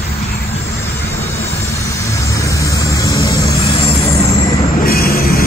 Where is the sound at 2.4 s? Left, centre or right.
Centre.